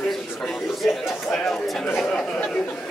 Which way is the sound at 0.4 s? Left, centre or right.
Centre.